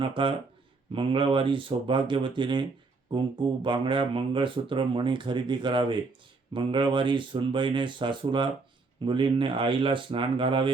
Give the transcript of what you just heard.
नका. मंगळवारी सौभाग्यवतीने कुंकू, बांगड्या, मंगळसूत्र, मणी खरेदी करावे. मंगळवारी सुनबाईने सासूला, मुलींनी आईला स्नान घालावे.